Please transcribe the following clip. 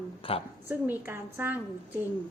ครับ ซึ่งมีการสร้างอยู่จริง